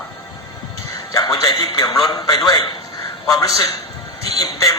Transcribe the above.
จากหัวใจที่เปี่ยมล้นไปด้วยความรู้สึกที่อิ่มเต็ม